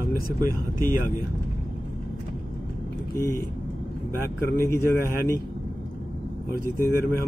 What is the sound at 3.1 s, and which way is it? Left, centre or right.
Speech, centre.